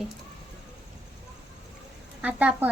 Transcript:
आता आपण.